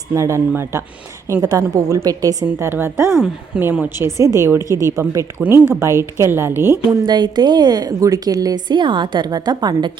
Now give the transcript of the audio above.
అనమాట. ఇంకా తను పువ్వులు పెట్టేసిన తర్వాత మేము వచ్చేసి దేవుడికి దీపం పెట్టుకుని ఇంకా బయటికి వెళ్ళాలి. ముందైతే గుడికి వెళ్ళేసి ఆ తర్వాత పండగకి.